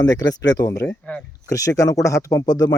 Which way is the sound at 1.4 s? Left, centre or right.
Left.